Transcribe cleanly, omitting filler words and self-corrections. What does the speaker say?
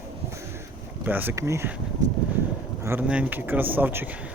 Песик мій. Гарненький красавчик.